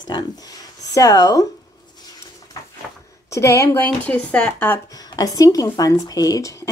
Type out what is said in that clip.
So today I'm going to set up a sinking funds page.